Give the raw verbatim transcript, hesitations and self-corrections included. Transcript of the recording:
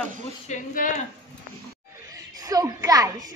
So guys.